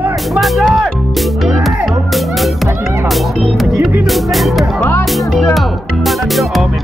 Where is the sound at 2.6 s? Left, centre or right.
Right.